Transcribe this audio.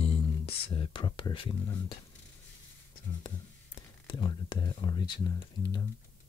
Means proper Finland. So the original Finland.